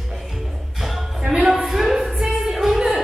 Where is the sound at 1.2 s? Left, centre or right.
Centre.